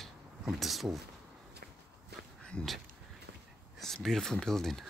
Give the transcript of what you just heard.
of the soul. And it's a beautiful building.